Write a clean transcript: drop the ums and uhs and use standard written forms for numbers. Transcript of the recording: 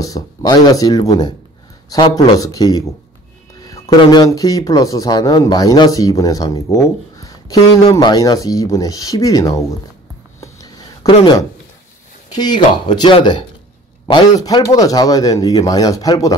마이너스 1분의 4 플러스 k고, 그러면 k 플러스 4는 마이너스 2분의 3이고 k는 마이너스 2분의 11이 나오거든. 그러면 k가 어찌해야 돼? 마이너스 8보다 작아야 되는데 이게 마이너스 8보다.